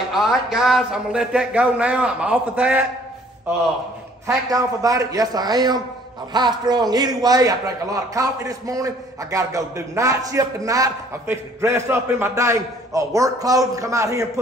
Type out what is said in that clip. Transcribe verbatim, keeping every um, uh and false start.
All right, guys, I'm gonna let that go now. I'm off of that. Uh, hacked off about it. Yes, I am. I'm high strung anyway. I drank a lot of coffee this morning. I gotta go do night shift tonight. I'm fixing to dress up in my dang uh, work clothes and come out here and put